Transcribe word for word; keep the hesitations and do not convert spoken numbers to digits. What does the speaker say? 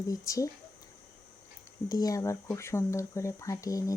দিচ্ছি। দিয়ে আবার খুব সুন্দর করে ফাটিয়ে নিচ্ছি।